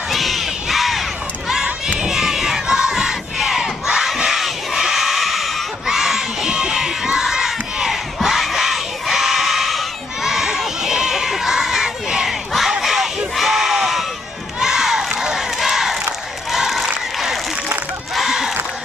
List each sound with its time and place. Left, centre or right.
0.1 s crowd: centre
2.0 s battle cry: centre
12.8 s crowd: centre
13.4 s a sound: centre
14.6 s crowd: centre
18.1 s a sound: centre